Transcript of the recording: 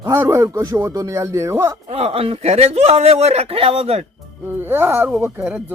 હારું હારું, કશો હોતો નહીં, હાલ દે હો. અને ઘરે જો હવે ઓય રખડ્યા વગર. એ હારું, હવે ઘરે જ.